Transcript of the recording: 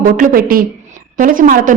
బొట్లు పెట్టి తులసిమాలతో.